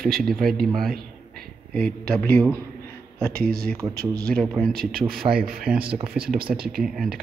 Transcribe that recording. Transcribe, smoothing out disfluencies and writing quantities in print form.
Divided by W, that is equal to 0.25. Hence the coefficient of static and